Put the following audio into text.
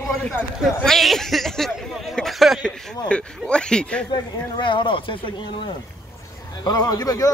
Wait. Come on. Wait. 10 seconds in the round. Hold on. 10 seconds in the round. Hold on, hold on. Get back, get up.